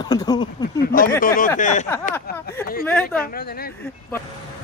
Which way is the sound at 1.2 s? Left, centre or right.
Left.